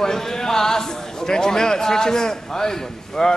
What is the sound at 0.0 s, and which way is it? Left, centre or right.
A man's voice, centre.